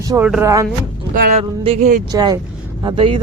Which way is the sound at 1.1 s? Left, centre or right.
Right.